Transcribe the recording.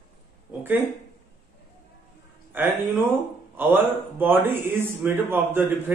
Okay, and you know our body is made up of the different